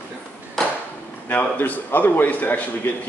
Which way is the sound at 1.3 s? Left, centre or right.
Left.